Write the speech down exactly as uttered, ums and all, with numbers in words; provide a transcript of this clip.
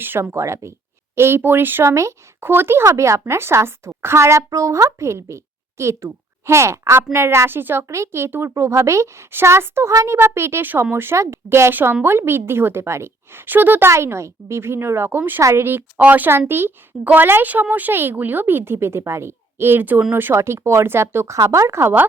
পরিশ্রম করাবে। এই পরিশ্রমে ক্ষতি হবে আপনার স্বাস্থ্য, খারাপ প্রভাব ফেলবে কেতু। হ্যাঁ, আপনার রাশিচক্রে কেতুর প্রভাবে স্বাস্থ্যহানি বা পেটের সমস্যা, গ্যাস অম্বল বৃদ্ধি হতে পারে। শুধু তাই নয়, বিভিন্ন রকম শারীরিক অশান্তি, গলায় সমস্যা এগুলিও বৃদ্ধি পেতে পারে। এর জন্য সঠিক পর্যাপ্ত খাবার খাওয়া।